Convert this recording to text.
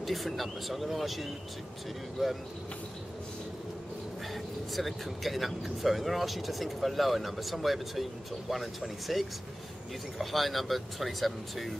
Different numbers. So I'm going to ask you to instead of getting up and conferring, I'm going to ask you to think of a lower number, somewhere between sort of 1 and 26. You think of a higher number, 27 to